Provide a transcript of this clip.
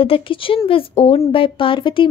The kitchen was owned by Parvati.